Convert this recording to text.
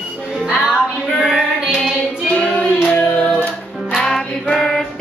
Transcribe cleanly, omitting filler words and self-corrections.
Happy birthday to you. Happy birthday.